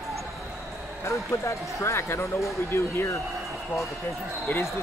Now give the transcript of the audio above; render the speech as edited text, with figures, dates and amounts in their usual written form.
How do we put that in track? I don't know what we do here. Disqualification? It is.